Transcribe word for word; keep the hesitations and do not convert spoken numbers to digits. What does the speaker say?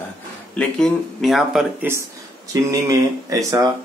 लेकिन यहाँ पर इस चिमनी में ऐसा।